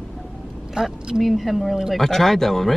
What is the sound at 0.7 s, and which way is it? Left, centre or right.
Speech, centre.